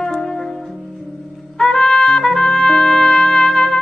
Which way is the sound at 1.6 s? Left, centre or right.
Centre.